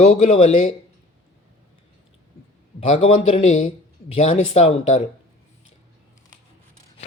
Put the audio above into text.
యోగుల వలె భగవంతుడిని ధ్యానిస్తూ ఉంటారు.